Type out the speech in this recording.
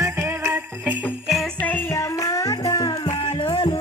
వత్తే యేసయ్య మాట మాలోను.